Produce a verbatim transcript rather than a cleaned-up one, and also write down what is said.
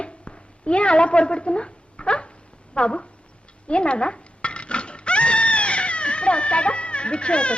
ఏ అలా పోరు పెడుతున్నా? బాబు, ఏ నాన్న ఇప్పుడే వస్తాగా? భిక్ష.